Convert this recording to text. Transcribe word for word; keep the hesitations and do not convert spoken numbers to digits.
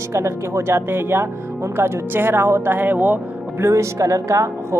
Colour के हो जाते हैं या उनका जो चेहरा होता है वो ब्लूइश कलर का हो।